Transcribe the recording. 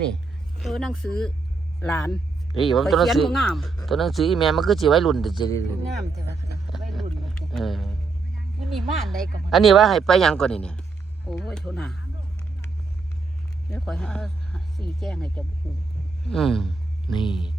นี่ ตัวหนังสือหลาน นี่ว่าตัวหนังสือ ข่อยเขียนบ่งาม ตัวหนังสืออีแม่มันคือสิวัยรุ่นแต่จะ งามแต่ว่าติวัยรุ่นว่าติ เออ มันนี่มาอันใดก็มา อันนี้ว่าให้ไปหยังก่อนนี่เนี่ย โอ้ยโทษนะเดี๋ยวข่อยหาสี่แจ้งให้เจ้าบ่ฮู้ นี่